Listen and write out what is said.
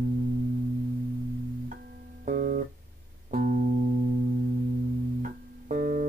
(no speech)